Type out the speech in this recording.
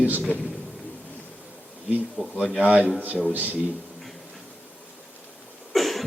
Єпископи, їй поклоняються усі.